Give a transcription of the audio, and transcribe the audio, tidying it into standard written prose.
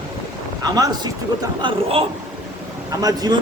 আমার সৃষ্টিকর্তা, আমার রব, আমার জীবন।